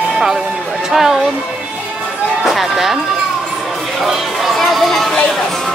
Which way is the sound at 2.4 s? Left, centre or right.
Centre.